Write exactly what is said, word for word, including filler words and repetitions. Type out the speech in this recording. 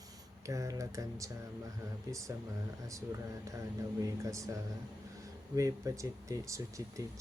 กาลกัญชามหาพิสมาอสุราธานเวกสา เวปจิตติสุจิตติ